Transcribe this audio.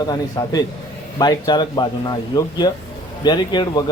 થતાની સાથે જ બાઇક ચાલક બાજુના યોગ્ય બેરિકેડ વગર.